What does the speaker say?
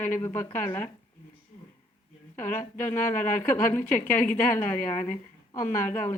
Şöyle bir bakarlar. Sonra dönerler, arkalarını çeker giderler yani. Onlar da alışık.